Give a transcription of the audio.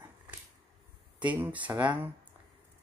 Tím xà lăng.